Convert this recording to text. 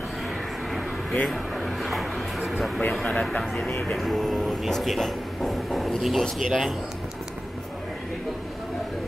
Okey. Siapa yang pernah datang sini, cikgu ni sikit lah. Cikgu tunjuk sikit lah eh.